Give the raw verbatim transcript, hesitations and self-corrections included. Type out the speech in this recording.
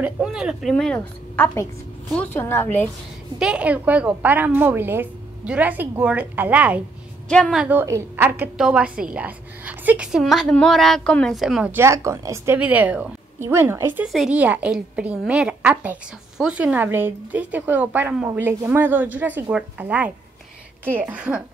Uno de los primeros Apex fusionables del juego para móviles Jurassic World Alive, llamado el Arctobasileus. Así que sin más demora, comencemos ya con este video. Y bueno, este sería el primer Apex fusionable de este juego para móviles llamado Jurassic World Alive, que